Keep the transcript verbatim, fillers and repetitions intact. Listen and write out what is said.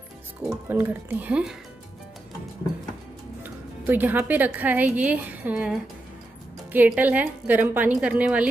इसको ओपन करते हैं। तो यहाँ पे रखा है ये केटल है गर्म पानी करने वाली।